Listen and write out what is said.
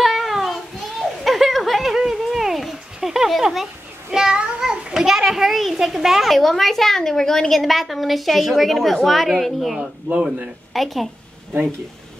Wow. Way over there. No. We got to hurry and take a bath. Okay, one more time, then we're going to get in the bath. I'm going to show you. We're going to put water in here. Blow in there. Okay. Thank you.